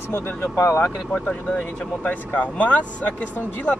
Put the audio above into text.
Esse modelo de Opala lá, que ele pode estar ajudando a gente a montar esse carro. Mas a questão de